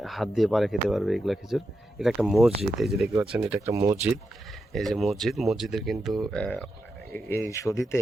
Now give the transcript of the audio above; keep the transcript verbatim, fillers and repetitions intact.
হাত দিয়ে পারে খেতে পারবে এগুলা খেজুর। এটা একটা মসজিদ, এই যে দেখতে পাচ্ছেন এটা একটা মসজিদ। এই যে মসজিদ, মসজিদের কিন্তু আহ, এই সদিতে।